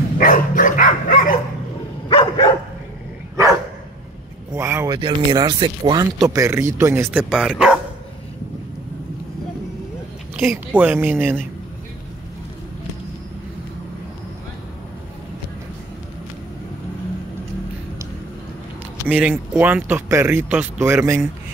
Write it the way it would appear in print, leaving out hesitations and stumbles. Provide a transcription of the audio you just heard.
Wow, es de admirarse cuánto perrito en este parque. ¿Qué fue, mi nene? Miren cuántos perritos duermen.